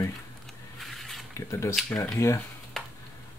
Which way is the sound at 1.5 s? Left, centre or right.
Left.